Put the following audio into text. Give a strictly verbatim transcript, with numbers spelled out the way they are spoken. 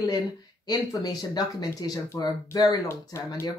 Information, documentation for a very long time, and they're